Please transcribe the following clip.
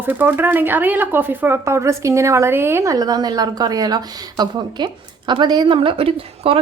Coffee powder ആണെങ്കിൽ അറിയാലോ, coffee powder സ്കിന്നിന് വളരെ നല്ലതാണെന്ന് എല്ലാവർക്കും അറിയാലോ. അപ്പോൾ ഓക്കെ, അപ്പോൾ അതേ നമ്മൾ ഒരു